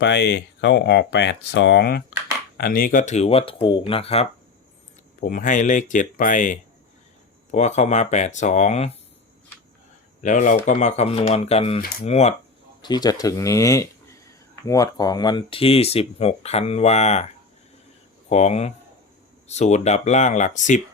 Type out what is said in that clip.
ไปเข้าออก 82 อันนี้ก็ถือว่าถูกนะครับ ผมให้เลข 7 ไป เพราะว่าเข้ามา 82 แล้วเราก็มาคำนวณกันงวดที่จะถึงนี้ งวดของวันที่ 16 ธันวา ของสูตรดับล่างหลัก 10